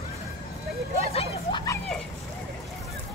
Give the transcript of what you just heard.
Вот они, вот они!